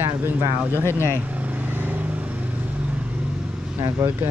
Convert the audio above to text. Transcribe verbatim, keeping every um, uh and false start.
Vinh vào cho hết ngày. Là có.